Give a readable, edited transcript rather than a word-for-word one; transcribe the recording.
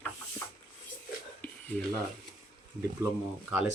ಇವೆಲ್ಲ diploma college.